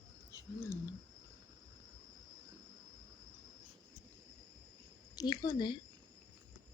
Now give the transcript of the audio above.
शोना, ये कौन है?